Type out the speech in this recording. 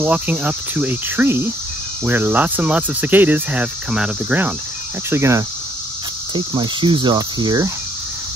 Walking up to a tree where lots and lots of cicadas have come out of the ground. I'm actually gonna take my shoes off here.